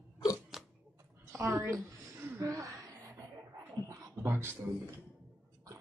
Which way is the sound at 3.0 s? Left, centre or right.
Right.